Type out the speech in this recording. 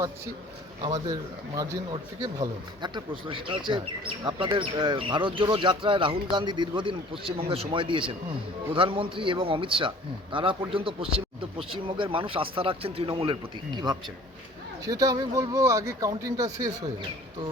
পাচ্ছি, আমাদের মার্জিন ওর থেকে ভালো। একটা প্রশ্ন, সেটা হচ্ছে আপনাদের ভারত জোড়ো যাত্রায় রাহুল গান্ধী দীর্ঘদিন পশ্চিমবঙ্গে সময় দিয়েছেন, প্রধানমন্ত্রী এবং অমিত শাহ তারা পর্যন্ত পশ্চিমবঙ্গের মানুষ আস্থা রাখছেন তৃণমূলের প্রতি, কি ভাবছেন? সেটা আমি বলবো আগে কাউন্টিংটা শেষ হয়ে যায় তো।